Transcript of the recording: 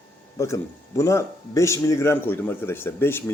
Bakın buna 5 miligram koydum arkadaşlar. 5.